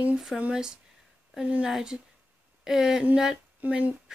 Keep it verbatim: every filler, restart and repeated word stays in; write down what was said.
From us united. Uh, not many.